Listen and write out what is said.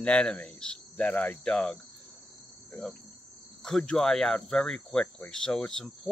Anemones that I dug could dry out very quickly, so it's important.